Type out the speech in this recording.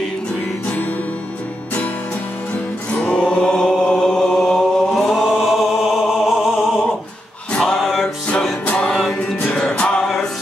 We do. Oh, harps of wonder, harps.